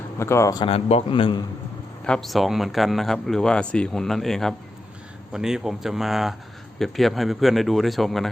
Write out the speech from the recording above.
แล้วก็ขนาดบล็อก1/2เหมือนกันนะครับ หรือว่า 4 หุ่นนั่นเองครับ วันนี้ผมจะมาเปรียบเทียบให้เพื่อนๆได้ดูได้ชมกันนะ